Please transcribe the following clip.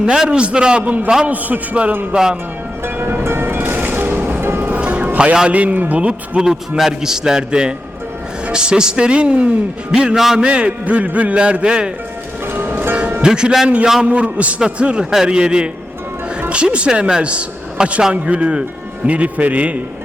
Ner ızdırabından, suçlarından. Hayalin bulut bulut nergislerde, seslerin bir name bülbüllerde. Dökülen yağmur ıslatır her yeri. Kim sevmez açan gülü, nilüferi.